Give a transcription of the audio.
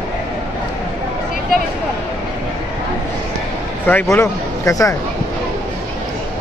भाई बोलो, कैसा है?